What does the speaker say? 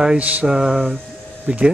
Guys begin.